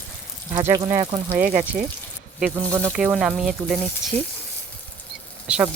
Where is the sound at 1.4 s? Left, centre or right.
Right.